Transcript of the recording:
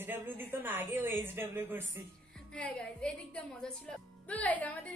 HW দিত না, আগে ও HW করছি। হ্যাঁ গাইজ, এই দিকটা মজা ছিল। তো গাইজ, আমাদের।